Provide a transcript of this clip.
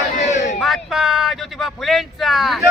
Mahatma Jyotiba फुलेंचा.